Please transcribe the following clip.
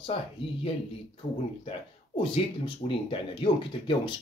هي اللي تكون تاع. وزيد المسؤولين تاعنا اليوم كي تلقاو.